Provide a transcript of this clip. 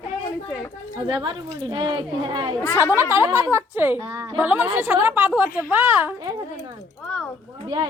সাধনা কারে পা ধোয়াচ্ছে? ভালো মানুষের সাধনা পা ধোয়াচ্ছে, বাহ।